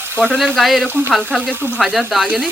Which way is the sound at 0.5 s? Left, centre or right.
Centre.